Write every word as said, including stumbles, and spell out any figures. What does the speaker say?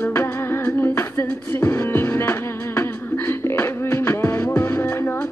Around, listen to me now. Every man, woman, or